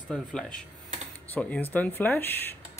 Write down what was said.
Instant flash. So instant flash.